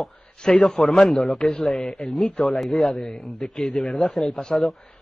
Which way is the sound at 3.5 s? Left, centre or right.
Centre.